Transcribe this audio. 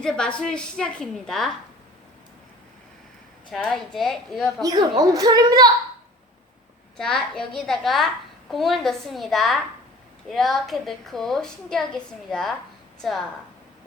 이제 마술 시작입니다. 자, 이제 이걸 이건 바꿉니다. 엉터리입니다. 자, 여기다가 공을 넣습니다. 이렇게 넣고 신기하겠습니다. 자,